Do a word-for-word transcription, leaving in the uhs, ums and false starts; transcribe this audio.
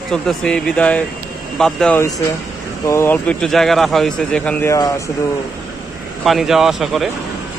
চলতেছে, এই বিদায় বাদ দেওয়া হয়েছে। তো অল্প একটু জায়গা রাখা হয়েছে যেখান দিয়ে শুধু পানি যাওয়া আসা করে।